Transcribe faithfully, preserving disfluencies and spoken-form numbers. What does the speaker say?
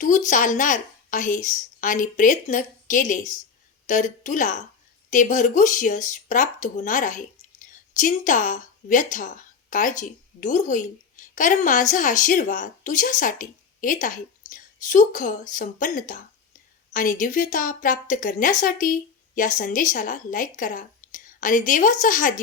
तू चालणार आहेस आणि प्रयत्न केलेस तर तुला ते भरघोस यश प्राप्त होणार आहे. चिंता, व्यथा, काळजी दूर होईल, कारण माझा आशीर्वाद तुझ्यासाठी येत आहे. सुख, संपन्नता आणि दिव्यता प्राप्त करण्यासाठी या संदेशाला लाईक करा आणि देवाचा हा.